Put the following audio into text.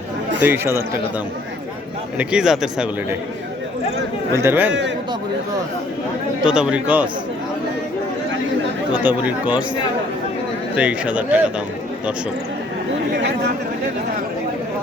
23,000 টাকা দাম। এটা কি জাতের ছাগল এটা বলতে পারবেন? তোতাপুরি কস। তোতাপুরির কস, 23,000 টাকা দাম দর্শক।